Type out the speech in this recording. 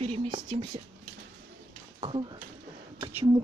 Переместимся к чему?